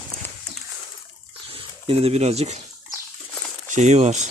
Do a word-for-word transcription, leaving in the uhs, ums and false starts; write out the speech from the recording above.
Yine de birazcık şeyi var.